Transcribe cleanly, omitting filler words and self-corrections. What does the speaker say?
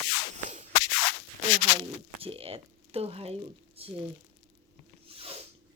এত হাই উঠছে, এত হাই উঠছে।